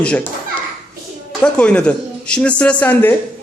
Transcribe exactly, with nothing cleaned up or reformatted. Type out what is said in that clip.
Oynayacak. Bak, oynadı. Şimdi sıra sende.